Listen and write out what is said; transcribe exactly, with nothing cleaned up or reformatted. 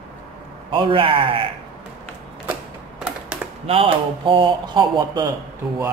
Alright. Now I will pour hot water to uh,